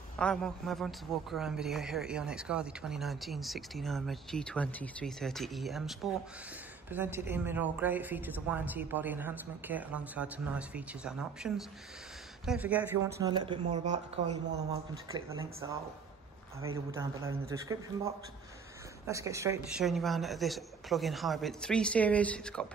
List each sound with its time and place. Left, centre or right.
0.2 s a man's voice: centre
15.6 s a man's voice: centre